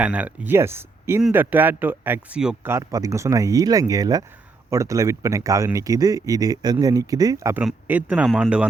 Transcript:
Channel. S, இந்த Toyota Axio car பார்த்தீங்கன்னு சொன்னால் இலங்கையில் இடத்துல விற்பனைக்காக நிற்கிது. இது எங்கே நிற்கிது, அப்புறம் எத்தனாம் ஆண்டு?